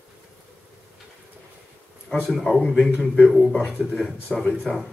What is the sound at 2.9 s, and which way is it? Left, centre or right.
Speech, left.